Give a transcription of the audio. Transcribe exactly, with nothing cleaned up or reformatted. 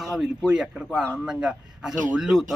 వెళ్ళిపోయి ఎక్కడికో ఆనందంగా అసలు ఒళ్ళు.